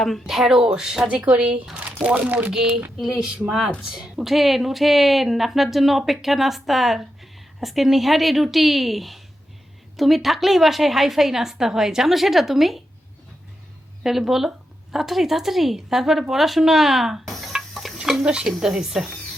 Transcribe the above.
ঢেঁড়স ভাজি করি, ওর মুরগি, ইলিশ মাছ। উঠেন উঠেন, আপনার জন্য অপেক্ষা নাস্তার। আজকে নিহারি রুটি। তুমি থাকলেই বাসায় হাইফাই নাস্তা হয়, জানো সেটা তুমি? তাহলে বলো তাড়াতাড়ি তাড়াতাড়ি, তারপরে পড়াশোনা। সুন্দর সিদ্ধ হয়েছে।